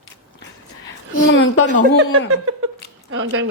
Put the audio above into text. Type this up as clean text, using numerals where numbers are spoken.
มันเหมือนต้นมะฮุ่งอะ เอาจัง